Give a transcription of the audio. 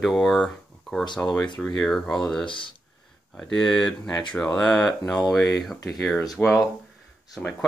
Door, of course, all the way through here, all of this. I did, naturally all that, and all the way up to here as well. So my